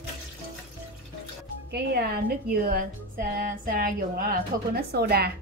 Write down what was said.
Cái nước dừa Sarah dùng đó là coconut soda.